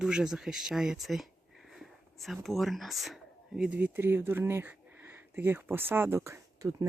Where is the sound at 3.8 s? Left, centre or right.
Right.